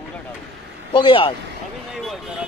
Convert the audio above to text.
हो गया आज? अभी नहीं हुआ सर।